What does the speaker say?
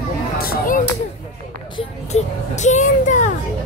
Kinder. Kinder.